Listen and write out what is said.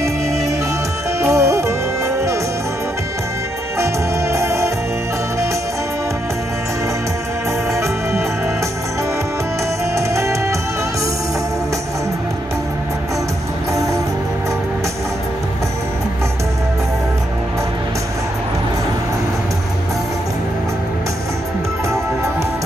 (no speech)